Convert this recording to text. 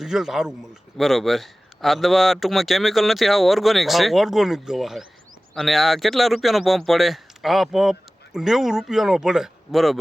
Result સારું મળશે. બરોબર. આ દવા ટૂંકમાં કેમિકલ નથી, આ ઓર્ગોનિક છે. ઓર્ગોનિક દવા છે. અને આ કેટલા રૂપિયાનો પંપ પડે? આ પંપ 90 રૂપિયાનો પડે. બરોબર.